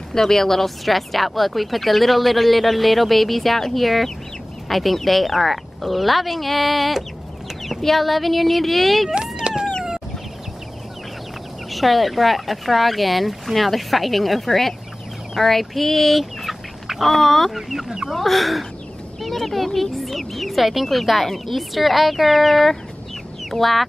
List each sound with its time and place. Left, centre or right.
0.1 s speech: centre
9.1 s a sound: right
11.7 s speech: centre
15.3 s chicken: centre
17.6 s speech: centre